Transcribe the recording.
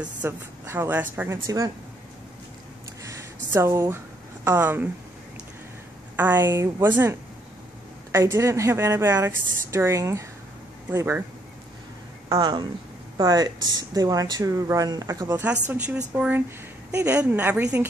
Of how last pregnancy went. So, I didn't have antibiotics during labor, but they wanted to run a couple of tests when she was born. They did, and everything